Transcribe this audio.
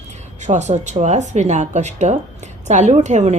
श्वासोच्छ्वास विना कष्ट चालू ठेवणे.